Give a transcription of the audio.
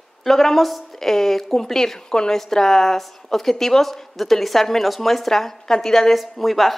Logramos cumplir con nuestros objetivos de utilizar menos muestra, cantidades muy bajas.